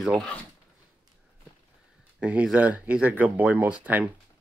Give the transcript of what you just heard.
And he's a good boy most of the time.